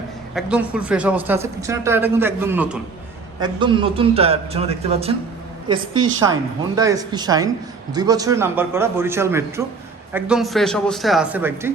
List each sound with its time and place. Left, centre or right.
0.3 s speech: centre
3.4 s a man's voice: centre